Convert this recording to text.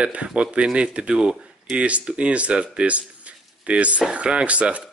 What we need to do is to insert this crankshaft.